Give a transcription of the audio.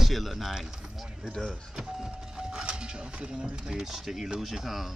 Shit look nice. It does. You trying to fit in everything? Bitch, the illusion comes.